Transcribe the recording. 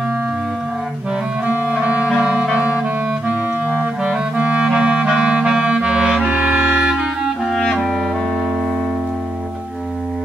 (no speech)